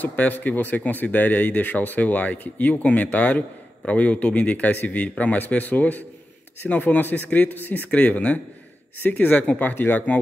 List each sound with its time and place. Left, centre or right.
0.0 s speech: left